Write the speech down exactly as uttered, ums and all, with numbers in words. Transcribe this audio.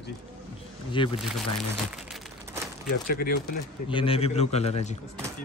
जी। ये भी डिज़ाइन है जी। ये आप चेक करिए, ओपन है। ये navy blue colour है जी।